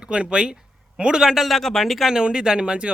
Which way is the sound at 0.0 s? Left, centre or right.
Centre.